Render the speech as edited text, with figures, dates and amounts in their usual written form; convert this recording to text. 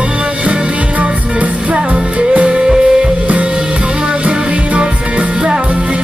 I'm not gonna be an optimist about this. I'm not gonna be an optimist about this.